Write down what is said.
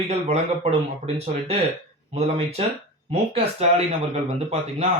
வழங்கப்படும் அப்படின்னு சொல்லிட்டு முதலமைச்சர் மு.க. ஸ்டாலின் அவர்கள் வந்து பாத்தீங்கன்னா.